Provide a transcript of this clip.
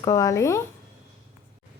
కోవాలి.